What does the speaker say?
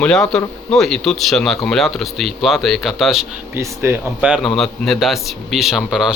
Акумулятор. Ну і тут ще на акумуляторі стоїть плата, яка теж 50 амперна, вона не дасть більше ампераж.